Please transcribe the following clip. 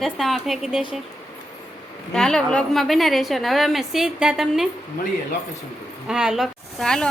રસ્તામાં ફેંકી દેશે. તો હાલો, બ્લોગમાં બન્યા રહેશો ને હવે અમે સીધા તમને મળીએ લોકેશન પર. હા, તો હાલો.